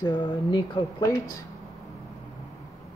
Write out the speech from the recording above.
nickel plate.